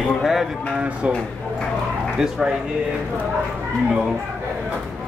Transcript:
You have it, man. So this right here, you know,